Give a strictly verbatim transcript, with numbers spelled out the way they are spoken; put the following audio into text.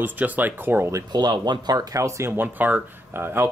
Just like coral. They pull out one part calcium, one part uh, alkaline.